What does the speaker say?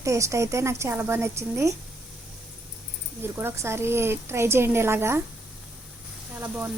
Taste అయితే నాకు చాలా బాగా నచ్చింది. మీరు కూడా ఒకసారి ట్రై చేయండి ఇలాగా, చాలా బాగుంది.